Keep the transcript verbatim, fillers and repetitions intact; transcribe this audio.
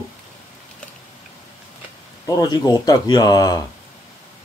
떨어진 거 없다구야.